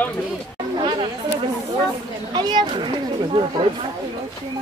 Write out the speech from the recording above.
Adiós.